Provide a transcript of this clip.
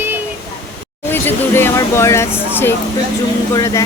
ওই যে দূরে আমার বর আসছে, একটু জুম করে দেখ।